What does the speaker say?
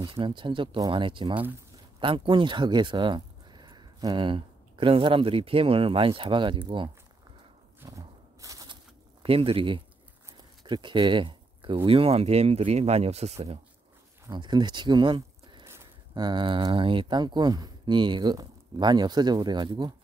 당시는 천적도 많았지만 땅꾼이라고 해서 그런 사람들이 뱀을 많이 잡아가지고 뱀들이 그렇게 그 위험한 뱀들이 많이 없었어요. 근데 지금은 이 땅꾼이 많이 없어져 버려 가지고.